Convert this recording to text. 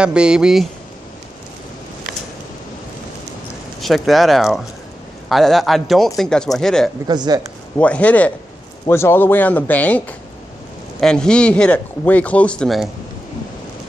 Baby. Check that out. I don't think that's what hit it, because what hit it was all the way on the bank, and he hit it way close to me.